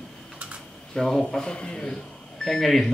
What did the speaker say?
Så jag hoppas att ni hänger in.